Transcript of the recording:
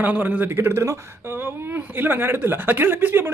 എന്ന് പറഞ്ഞത് ടിക്കറ്റ് എടുത്തിരുന്നു? ഇല്ല, ഞാൻ എടുത്തില്ല. കിരൺ.